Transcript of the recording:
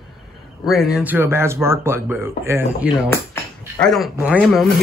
Ran into a bad spark plug boot. And, you know, I don't blame him.